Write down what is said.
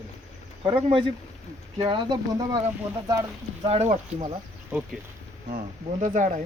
फरक म्हणजे केळाचा बोंदा बघा, बोंदा जाड जाड वाटते मला. बोंदा जाड आहे.